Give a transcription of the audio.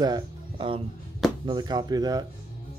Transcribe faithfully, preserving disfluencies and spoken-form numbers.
That um, another copy of that.